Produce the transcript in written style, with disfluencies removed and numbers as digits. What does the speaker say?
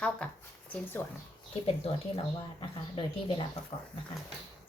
เข้ากับชิ้นส่วนที่เป็นตัวที่เราวาดนะคะ โดยที่เวลาประกอบนะคะ